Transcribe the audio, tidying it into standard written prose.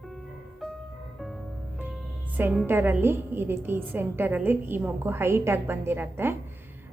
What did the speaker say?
ಸೆಂಟರಲ್ಲಿ ಈ ರೀತಿ ಸೆಂಟರಲ್ಲಿ ಈ ಮೊಗ್ಗು ಹೈಟಾಗಿ ಬಂದಿರತ್ತೆ.